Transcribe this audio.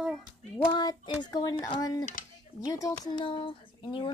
What is going on? You don't know, and you will.